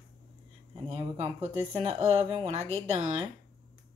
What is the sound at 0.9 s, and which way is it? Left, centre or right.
Speech, right.